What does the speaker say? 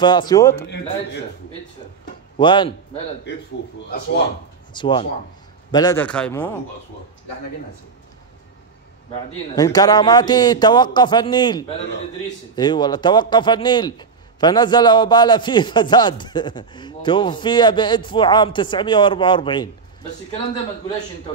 أسيوط؟ لا، ادفى ادفى. وين؟ بلد ادفو في اسوان. اسوان. بلدك هاي مو؟ اسوان. لا إحنا جينا سيدي. بعدين. من كراماته توقف النيل. بلد الادريسي. اي والله توقف النيل فنزل وبال فيه فزاد. توفي بإدفو عام 944. بس الكلام ده ما تقولهاش انت.